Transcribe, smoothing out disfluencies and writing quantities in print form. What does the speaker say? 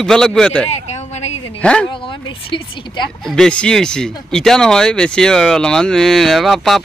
ভাল লাগব ইয়াতে। হে? বেছি হৈছে ইটা নহয়, বেছি অলপমান।